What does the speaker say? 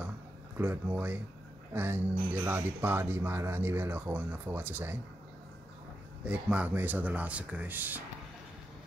Kleurt mooi. En je laat die paar die maar niet willen gewoon voor wat ze zijn. Ik maak meestal de laatste keus.